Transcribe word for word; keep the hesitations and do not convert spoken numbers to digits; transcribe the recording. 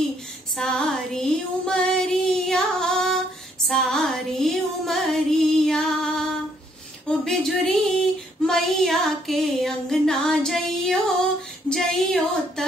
सारी उमरिया, सारी उमरिया। ओ बिजुरी मैया के अंगना जइयो जइयो।